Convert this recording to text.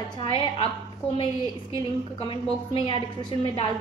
अच्छा है। आपको मैं ये इसकी link comment box में या डिस्क्रिप्शन में डाल।